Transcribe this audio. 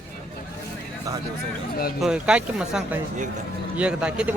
10 दिवस आहे. होय, काय किंमत सांगताय? एकदा. एकदा किती?